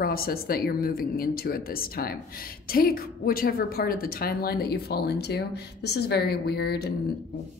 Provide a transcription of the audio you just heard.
Process that you're moving into at this time. Take whichever part of the timeline that you fall into. This is very weird and